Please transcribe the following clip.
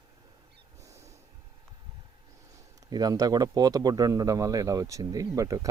ఇదంతా కూడా పూత బుడ్డ ఉండడం వల్ల ఇలా వచ్చింది. బట్.